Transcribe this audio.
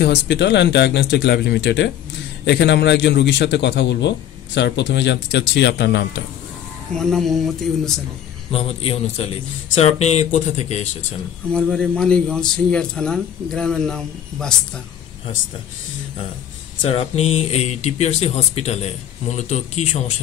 Hospital and diagnostic lab লিমিটেডে। এখানে আমরা একজন রোগীর সাথে কথা বলবো। স্যার, প্রথমে জানতে চাচ্ছি আপনার নামটা। আমার নাম মোহাম্মদ ইউনুস আলী। মোহাম্মদ ইউনুস আলী। স্যার, আপনি কোথা থেকে এসেছেন? আমার বাড়ি মানিকগঞ্জ সিঙ্গার থানা, গ্রামের নাম বাস্তা। হাস্তা। স্যার, আপনি এই ডিপিআরসি হসপিটালে মূলত কি সমস্যা